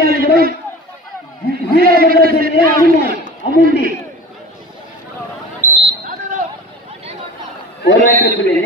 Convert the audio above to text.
வீரபத்ர அனுமான் அமுண்டி. ஒரு வெற்றி புள்ளி.